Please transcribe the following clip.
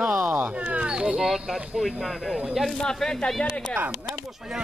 Na! Fogod, hát fújd már meg! Gyerünk már fentebb, gyerekek! Nem most vagy.